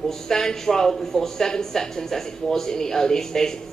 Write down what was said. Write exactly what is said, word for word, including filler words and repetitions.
Will stand trial before seven septons as it was in the earliest days of the